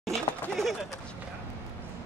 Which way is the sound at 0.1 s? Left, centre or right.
Centre.